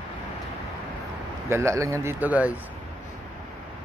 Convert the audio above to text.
Gala lang yan dito, guys.